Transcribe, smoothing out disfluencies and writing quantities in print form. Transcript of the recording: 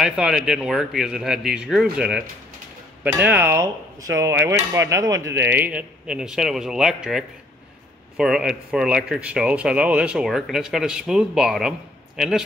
I thought it didn't work because it had these grooves in it. But now, so I went and bought another one today, and it said it was electric for electric stove. So I thought, oh, this will work. And it's got a smooth bottom. And this